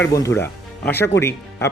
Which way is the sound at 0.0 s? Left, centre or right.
Centre.